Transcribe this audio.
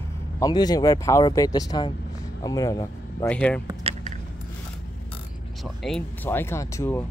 I'm using red PowerBait this time. I'm gonna right here. So I got two.